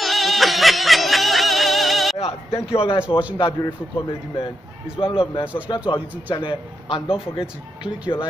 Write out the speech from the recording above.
Yeah, thank you all guys for watching that beautiful comedy, man. It's one love, man. Subscribe to our YouTube channel and don't forget to click your like.